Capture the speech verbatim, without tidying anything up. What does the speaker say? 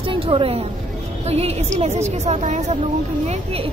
हो रहे हैं। तो ये इसी मैसेज के साथ आए हैं सब लोगों के लिए कि।